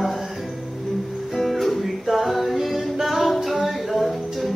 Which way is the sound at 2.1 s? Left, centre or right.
Centre.